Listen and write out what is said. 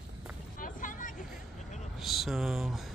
So.